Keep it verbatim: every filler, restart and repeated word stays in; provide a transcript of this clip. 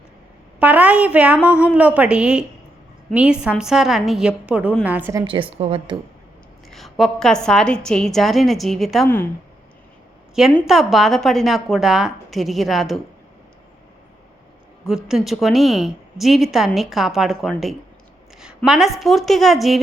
పరాయి వ్యామోహంలో పడి మీ సంసారాన్ని ఎప్పుడూ నాశనం చేసుకోవద్దు. ఒక్కసారి చేయి జారిన జీవితం ఎంత బాధపడినా కూడా తిరిగి రాదు. గుర్తుంచుకొని జీవితాన్ని కాపాడుకోండి. మనస్ఫూర్తిగా జీవి.